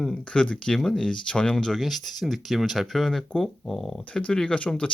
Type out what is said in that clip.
그 느낌은 이 전형적인 시티즌 느낌을 잘 표현했고, 테두리가 좀 더